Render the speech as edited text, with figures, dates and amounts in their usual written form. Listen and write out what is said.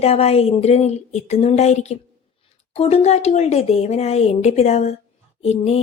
പിതാവായ ഇന്ദ്രനിൽ എത്തുന്നുണ്ടായിരിക്കും. കൊടുങ്കാറ്റുകളുടെ ദേവനായ എന്റെ പിതാവ് എന്നെ.